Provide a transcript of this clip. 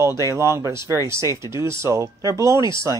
All day long, but it's very safe to do so. They're baloney sling.